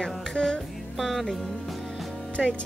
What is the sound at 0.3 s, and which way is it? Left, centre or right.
Music, centre.